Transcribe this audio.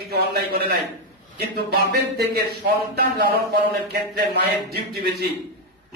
কিছু অন্যায় করে নাই, কিন্তু বাপের থেকে সন্তান লালন পালনের ক্ষেত্রে মায়ের ডিউটি বেশি।